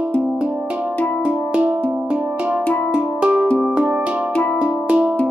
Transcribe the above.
(no speech)